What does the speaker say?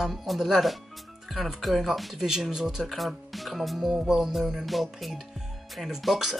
on the ladder, to kind of going up divisions or to kind of become a more well-known and well-paid kind of boxer.